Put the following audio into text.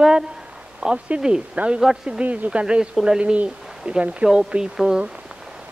Of siddhis. Now you got siddhis, you can raise Kundalini, you can cure people.